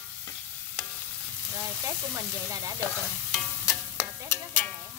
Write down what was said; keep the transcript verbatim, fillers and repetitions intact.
Rồi tép của mình vậy là đã được rồi nè. Tép rất là lẹ.